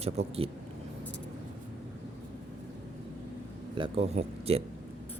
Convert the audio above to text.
เฉพาะกิจ แล้วก็ 67